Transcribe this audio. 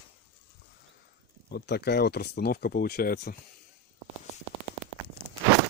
Вот такая вот расстановка получается.